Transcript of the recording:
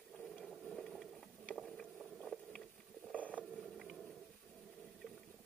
(no speech)